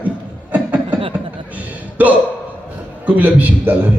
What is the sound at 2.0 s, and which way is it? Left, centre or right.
A man's voice, centre.